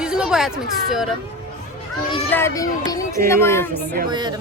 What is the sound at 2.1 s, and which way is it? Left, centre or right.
Speech, centre.